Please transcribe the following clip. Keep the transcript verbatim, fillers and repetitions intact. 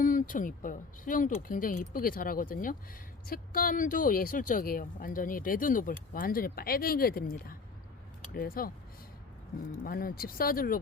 엄청 이뻐요. 수형도 굉장히 이쁘게 자라거든요. 색감도 예술적이에요. 완전히 레드노블, 완전히 빨갛게 됩니다. 그래서 음, 많은 집사들로.